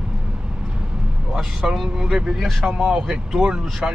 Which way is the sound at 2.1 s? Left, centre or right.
Centre.